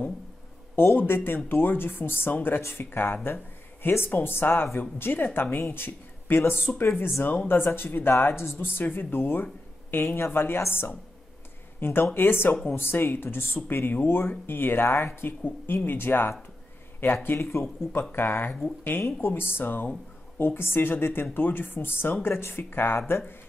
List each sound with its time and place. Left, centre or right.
0.7 s speech: left